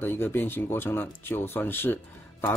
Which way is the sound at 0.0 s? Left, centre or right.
Left.